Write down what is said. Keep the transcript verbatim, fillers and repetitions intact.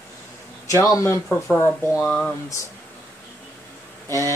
Gentlemen Prefer Blondes, and